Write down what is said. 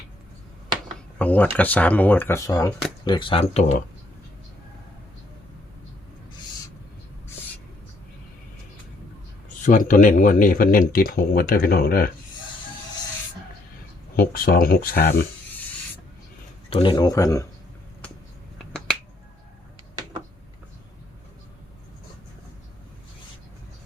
บางงวดกับสามบางงวดกับสองเลขสามตัว ส่วนตัวเน้นงวดนี้เพิ่นเน้นติดหกหมดเด้อพี่น้องเด้อ62 63ตัวเน้นของเพิ่น